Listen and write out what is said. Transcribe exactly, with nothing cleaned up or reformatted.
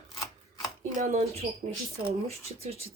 İnanın çok nefis olmuş. Çıtır çıtır.